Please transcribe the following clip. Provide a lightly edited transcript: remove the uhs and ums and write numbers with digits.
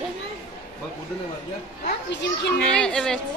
Bak burada ne var gel. Bak bizimkinin Evet.